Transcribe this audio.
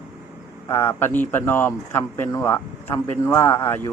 ประนีประนอมทำเป็นว่าอยู่